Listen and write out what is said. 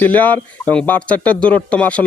Clear এবং বাচ্চাটার দূরত্ব মার্শাল্লাহ।